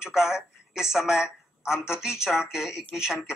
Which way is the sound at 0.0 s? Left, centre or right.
Centre.